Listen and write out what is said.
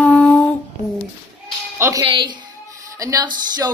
Okay, enough show.